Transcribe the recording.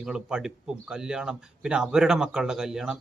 പഠിപ്പും കല്യാണം, പിന്നെ അവരുടെ മക്കളുടെ കല്യാണം.